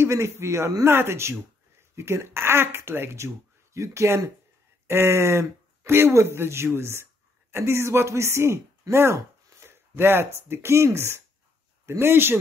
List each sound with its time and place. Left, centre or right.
0.0 s a man's voice: right
0.8 s a man's voice: right